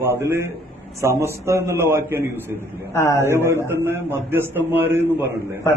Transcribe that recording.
അപ്പൊ അതില് സമസ്ത എന്നുള്ള വാക്ക് ഞാൻ യൂസ് ചെയ്തിട്ടില്ല. അതേപോലെ തന്നെ മധ്യസ്ഥന്മാര് എന്ന് പറഞ്ഞില്ലേ.